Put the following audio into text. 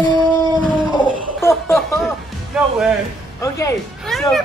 No way. Okay, so.